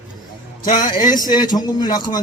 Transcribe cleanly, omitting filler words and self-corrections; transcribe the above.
자, AS의 전국물 낙하만.